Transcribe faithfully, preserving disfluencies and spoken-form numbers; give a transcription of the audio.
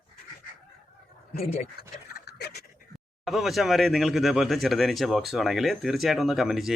അപ്പോൾ മച്ചാൻ വരെ നിങ്ങൾക്ക് ഇതേപോലത്തെ ചെറുതേനീച്ച ബോക്സ് വേണമെങ്കിൽ തീർച്ചയായിട്ടും ഒന്ന് കമൻറ്റ് ചെയ്യുക.